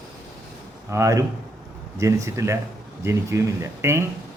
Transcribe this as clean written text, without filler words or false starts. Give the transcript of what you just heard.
ആരും ജനിച്ചിട്ടില്ല, ജനിക്കുകയുമില്ല.